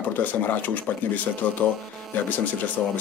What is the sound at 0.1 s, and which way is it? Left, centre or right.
Speech, left.